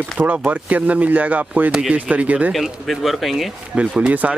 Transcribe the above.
थोड़ा वर्क के अंदर मिल जाएगा आपको, ये देखिए इस तरीके से विद वर्क आएंगे। बिल्कुल, ये सारे।